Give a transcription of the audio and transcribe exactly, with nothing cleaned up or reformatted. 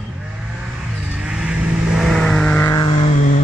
(no speech)